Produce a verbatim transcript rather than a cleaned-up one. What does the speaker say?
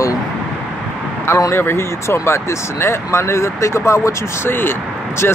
I don't ever hear you talking about this and that, my nigga. Think about what you said. Just